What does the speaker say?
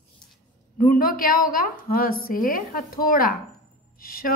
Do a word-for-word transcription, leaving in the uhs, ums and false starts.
ढूंढो क्या होगा? ह से हथौड़ा, श।